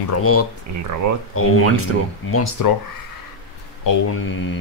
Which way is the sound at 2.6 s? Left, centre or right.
Left.